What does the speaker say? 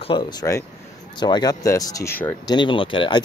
Clothes, right? So I got this t-shirt. Didn't even look at it. I